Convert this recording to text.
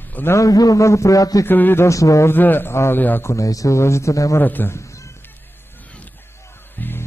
Nama bi bilo mnogo prijatnije kad bi vi došli ovde, ali ako nećete da dođete, ne morate.